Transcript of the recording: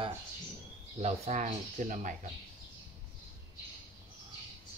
เราสร้างขึ้นมาใหม่ก่อน